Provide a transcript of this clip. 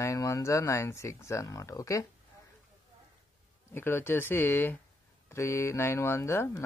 9 1 జా 9 6 అనమాట. ఓకే, ఇక్కడ వచ్చేసి 3 9 1 జా.